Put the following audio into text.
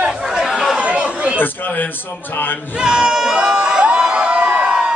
It's got to end sometime.